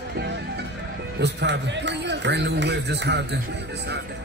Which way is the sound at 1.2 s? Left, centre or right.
Right.